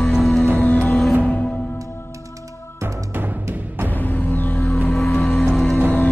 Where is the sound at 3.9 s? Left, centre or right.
Left.